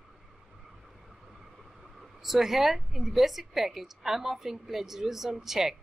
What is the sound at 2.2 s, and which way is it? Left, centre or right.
A woman's voice, centre.